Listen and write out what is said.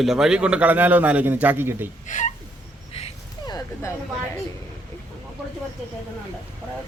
ഇല്ല, വഴി കൊണ്ട് കളഞ്ഞാലോ എന്ന് ആലോചിക്കുന്നു. ചാക്കി കെട്ടി. വഴി പൊളിച്ച് പറിച്ചിട്ടേക്കുന്നുണ്ട് കുറേ.